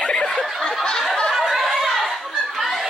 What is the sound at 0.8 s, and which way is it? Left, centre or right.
Snicker, centre.